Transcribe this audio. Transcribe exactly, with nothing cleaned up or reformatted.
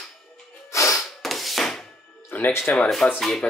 Next है हमारे पास ये।